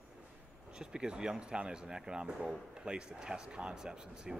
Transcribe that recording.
Just because Youngstown is an economical place to test concepts and see